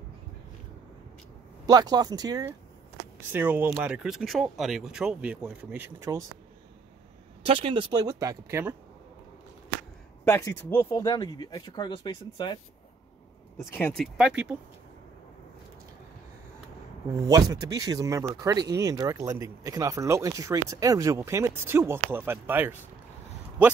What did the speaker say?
Black cloth interior, steering wheel mounted cruise control, audio control, vehicle information controls, touchscreen display with backup camera. Back seats will fold down to give you extra cargo space inside. This can seat 5 people. West Mitsubishi is a member of Credit Union Direct Lending. It can offer low interest rates and reasonable payments to well-qualified buyers. West